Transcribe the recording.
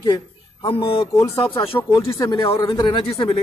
के हम कोल साहब से, अशोक कोल जी से मिले और रविंद्र रैना जी से मिले।